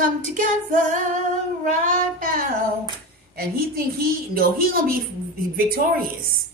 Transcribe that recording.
Come together right now. And he think he gonna be victorious.